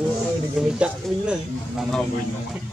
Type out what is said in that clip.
នេះក៏ចាក់វិញណា។ មកវិញ។